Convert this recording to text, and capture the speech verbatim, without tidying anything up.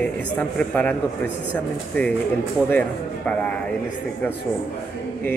Están preparando precisamente el poder para, en este caso, eh,